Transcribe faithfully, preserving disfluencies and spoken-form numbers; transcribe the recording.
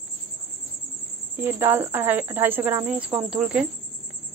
ये दाल अढ़ाई ढाई सौ ग्राम है, इसको हम धुल के।